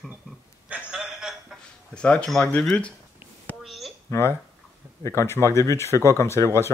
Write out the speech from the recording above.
C'est ça, tu marques des buts? Oui. Ouais. Et quand tu marques des buts, tu fais quoi comme célébration?